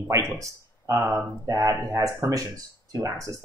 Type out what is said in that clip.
whitelist that it has permissions to access.